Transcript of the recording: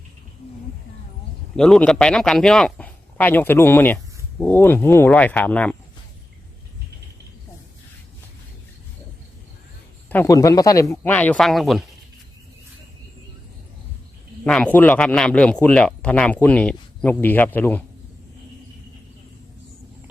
เดี๋ยวรุ่นกันไปน้ำกันพี่น้อง พายกสะลุงมาเนี่ยอู้นงูลอยขามน้ำ ทางพุ่นเพิ่นบ่ทันได้มาอยู่ฟังทางพุ่น น้ำคุ้นแล้วครับน้ำเริ่มคุ้นแล้ว ถ้าน้ำคุ้นนี่ยกดีครับสะลุง